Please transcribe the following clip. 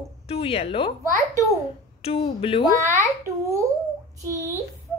2 yellow. 1 2. 2 blue. 1 2 3.